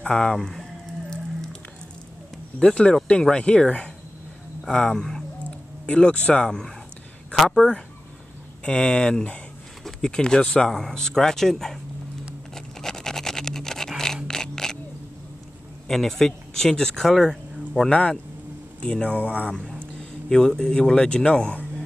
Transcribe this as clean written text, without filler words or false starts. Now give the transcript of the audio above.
This little thing right here, it looks copper, and you can just scratch it, and if it changes color or not, you know, it will let you know.